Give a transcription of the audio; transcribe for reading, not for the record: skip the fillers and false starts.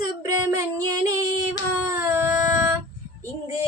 சுப்பிரமணியனேவா. இங்கு.